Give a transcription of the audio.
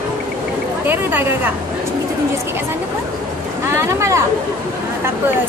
Terror tak agak-agak? Cuba kita tunjuk sikit kat sana pun. Ah, nampak tak? Ah, tak apa.